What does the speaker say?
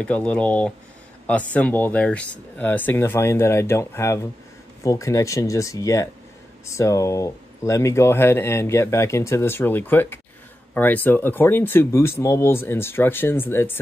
A little symbol there signifying that I don't have full connection just yet. So let me go ahead and get back into this really quick. All right, so according to Boostmobile's instructions, it